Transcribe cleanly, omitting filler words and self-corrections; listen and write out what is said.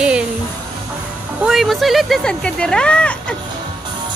Uy, musulod na sad ka dira.